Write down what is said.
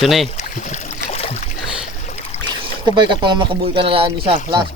Ito na eh. Kabay ka pa nga makabuhi ka na laan isa. Last.